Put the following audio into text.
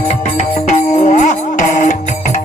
वा.